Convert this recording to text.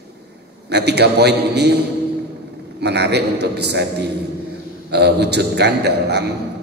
Nah, tiga poin ini menarik untuk bisa diwujudkan dalam.